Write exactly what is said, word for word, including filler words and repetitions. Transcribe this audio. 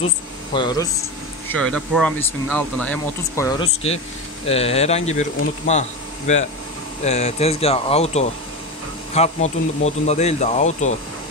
Koyuyoruz. Şöyle program isminin altına M otuz koyuyoruz ki e, herhangi bir unutma ve e, tezgah auto kart modunda, modunda değil de auto.